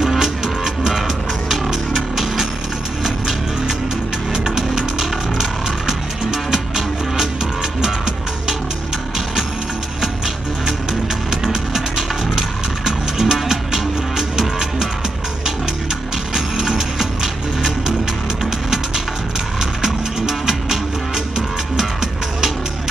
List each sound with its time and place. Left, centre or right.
1.7 s music: centre
4.3 s music: right
5.4 s music: centre
12.4 s music: centre
16.6 s music: centre
19.8 s music: centre